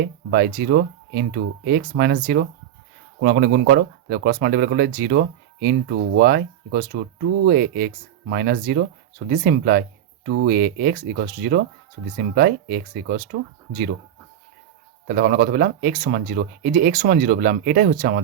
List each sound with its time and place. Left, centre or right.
0.0 s speech: right
15.0 s speech: right